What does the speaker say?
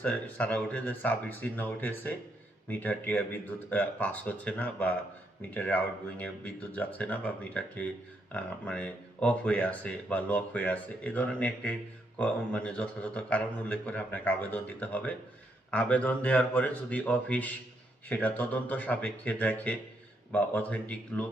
ছাড়া উঠে যে চাবির চিহ্ন উঠেছে, মিটারটি আর বিদ্যুৎ পাস হচ্ছে না, বা মিটারে আউটগোয়িংয়ে বিদ্যুৎ যাচ্ছে না, বা মিটারটি মানে অফ হয়ে আছে বা লক হয়ে আছে, এ ধরনের একটি মানে যথাযথ কারণ উল্লেখ করে আপনাকে আবেদন দিতে হবে। আবেদন দেওয়ার পরে যদি অফিস সেটা তদন্ত সাপেক্ষে দেখে বা অথেন্টিক লোক।